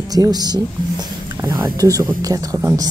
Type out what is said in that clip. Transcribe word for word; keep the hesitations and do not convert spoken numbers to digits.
Aussi. Alors à deux euros quatre-vingt-dix.